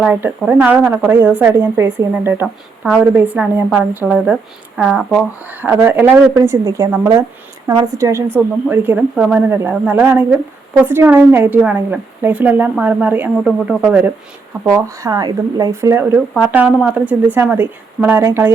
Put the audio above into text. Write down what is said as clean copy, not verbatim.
കുറേ നാളെന്നല്ല, കുറേ ഇയേഴ്സായിട്ട് ഞാൻ ഫേസ് ചെയ്യുന്നുണ്ട് കേട്ടോ. അപ്പോൾ ആ ഒരു ബേസിലാണ് ഞാൻ പറഞ്ഞിട്ടുള്ളത്. അപ്പോൾ അത് എല്ലാവരും എപ്പോഴും ചിന്തിക്കുക, നമ്മൾ നമ്മുടെ സിറ്റുവേഷൻസ് ഒന്നും ഒരിക്കലും പെർമനന്റ് അല്ല. അത് നല്ലതാണെങ്കിലും പോസിറ്റീവ് ആണെങ്കിലും നെഗറ്റീവ് ആണെങ്കിലും ലൈഫിലെല്ലാം മാറി മാറി അങ്ങോട്ടും ഇങ്ങോട്ടും ഒക്കെ വരും. അപ്പോൾ ഇതും ലൈഫിലെ ഒരു പാർട്ടാണെന്ന് മാത്രം ചിന്തിച്ചാൽ മതി. നമ്മളാരെയും കളി.